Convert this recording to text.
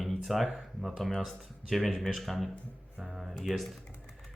Kamienicach, natomiast 9 mieszkań jest.